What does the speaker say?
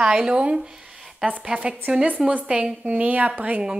Heilung das Perfektionismusdenken näher bringen.